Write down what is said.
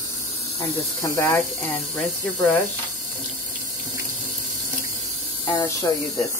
And just come back and rinse your brush. And I'll show you this.